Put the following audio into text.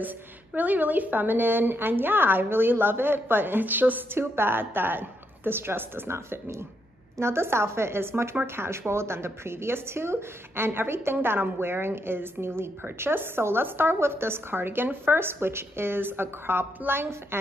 Really, really feminine, and yeah, I really love it, but it's just too bad that this dress does not fit me. Now this outfit is much more casual than the previous two, and everything that I'm wearing is newly purchased. So let's start with this cardigan first, which is a crop length.